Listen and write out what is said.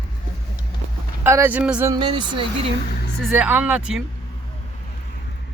Aracımızın menüsüne gireyim, size anlatayım.